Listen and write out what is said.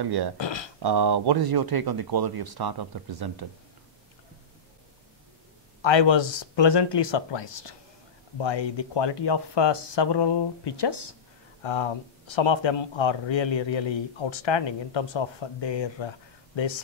What is your take on the quality of startups that presented? I was pleasantly surprised by the quality of several pitches. Some of them are really, really outstanding in terms of their